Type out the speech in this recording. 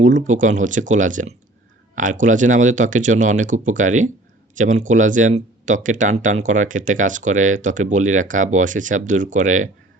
মূল উপকরণ হচ্ছে কোলাজেন। আর কোলাজেন আমাদের ত্বকের জন্য অনেক উপকারী। যেমন কোলাজেন ত্বককে টান টান করার ক্ষেত্রে কাজ করে, ত্বকের বলি রাখা, বয়সের ছাপ দূর করে।